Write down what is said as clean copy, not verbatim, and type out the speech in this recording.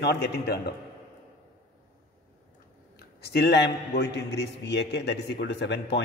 Not getting turned on. Still I am going to increase VAK, that is equal to 7.